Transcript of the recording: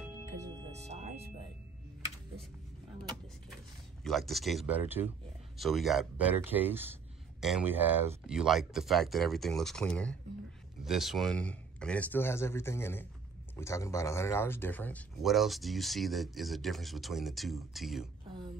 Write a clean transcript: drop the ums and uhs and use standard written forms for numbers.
Because of the size, but I like this case. You like this case better too? Yeah. So we got better case, and we have, you like the fact that everything looks cleaner. This one, I mean, it still has everything in it. We're talking about $100 difference. What else do you see that is a difference between the two to you?